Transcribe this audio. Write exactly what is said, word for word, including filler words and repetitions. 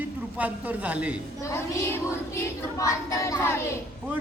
रूपांतर झाले. घनीभूतीत रूपांतर झाले. पण.